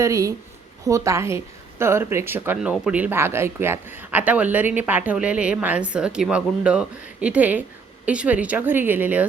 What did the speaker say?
तरी होत आहे. तर प्रेक्षकांनो, पुढील भाग ऐकूयात. आता वल्लरीने पाठवलेले माणसं किंवा गुंड इथे ईश्वरीच्या घरी गेलेले.